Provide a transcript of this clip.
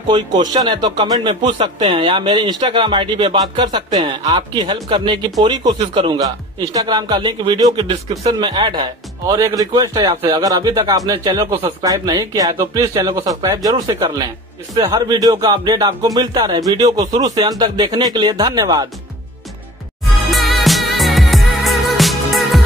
कोई क्वेश्चन है तो कमेंट में पूछ सकते हैं या मेरे इंस्टाग्राम आईडी पे बात कर सकते हैं। आपकी हेल्प करने की पूरी कोशिश करूंगा। इंस्टाग्राम का लिंक वीडियो के डिस्क्रिप्शन में ऐड है। और एक रिक्वेस्ट है आपसे, अगर अभी तक आपने चैनल को सब्सक्राइब नहीं किया है तो प्लीज चैनल को सब्सक्राइब जरूर से कर लें, इससे हर वीडियो का अपडेट आपको मिलता रहे। वीडियो को शुरू से अंत तक देखने के लिए धन्यवाद।